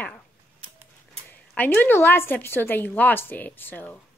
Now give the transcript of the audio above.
I knew in the last episode that you lost it, so.